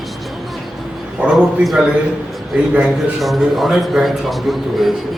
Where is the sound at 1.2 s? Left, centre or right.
Centre.